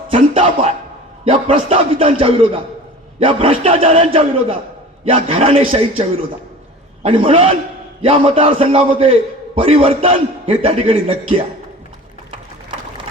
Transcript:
संताप आहे या प्रस्थापितांच्या विरोधात, या भ्रष्टाचारांच्या विरोधात, या घराणेशाहीच्या विरोधात. आणि म्हणून या मतदारसंघामध्ये परिवर्तन हे त्या ठिकाणी नक्की आहे.